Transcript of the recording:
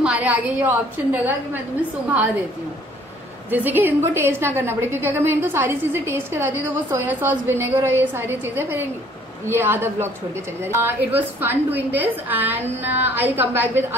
हमारे आगे ये ऑप्शन लगा कि मैं तुम्हें सुंघा देती हूँ, जैसे कि इनको टेस्ट ना करना पड़े, क्योंकि अगर मैं इनको सारी चीजें टेस्ट कराती हूँ तो वो soya sauce, vinegar और ये सारी चीजें फिर ये आधा ब्लॉग छोड़ के चले जाती। It was fun doing this and I will come back with.